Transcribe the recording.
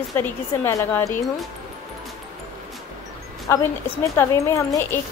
इस तरीके से मैं लगा रही हूँ। अब इसमें तवे में हमने एक